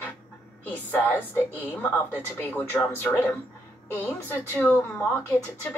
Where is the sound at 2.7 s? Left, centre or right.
Left.